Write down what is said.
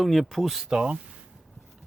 Zupełnie pusto.